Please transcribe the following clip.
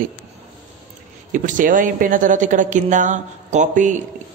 ఇప్పుడు సేవ్ అయిపోయిన తర్వాత ఇక్కడ కింద కాపీ.